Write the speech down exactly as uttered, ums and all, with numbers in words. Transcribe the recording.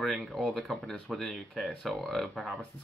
All the companies within U K. So uh, perhaps it's